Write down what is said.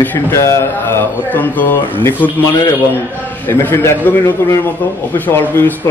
মেশিনটা অত্যন্ত নিখুঁত মানের এবং এই মেশিনটা একদমই নতুনের মতো, অফিসে অল্প ইউজ।